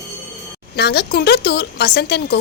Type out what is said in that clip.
நாங்கள் குன்றத்தூர் வசந்தன் கோ.